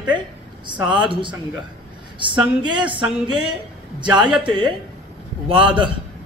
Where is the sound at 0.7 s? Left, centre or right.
Centre.